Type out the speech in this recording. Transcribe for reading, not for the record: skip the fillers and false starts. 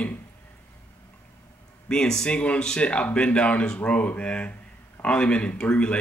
Being single and shit, I've been down this road, man. I only been in 3